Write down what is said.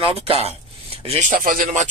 Do carro. A gente está fazendo uma